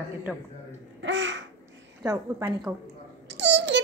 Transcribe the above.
টক। যাও, ওই পানি খাও।